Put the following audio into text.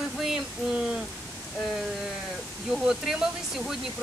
Ви його отримали сьогодні.